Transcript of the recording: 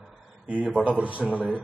ഈ വടവൃക്ഷങ്ങളെ.